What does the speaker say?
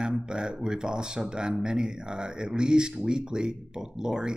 But we've also done many, at least weekly, both Lori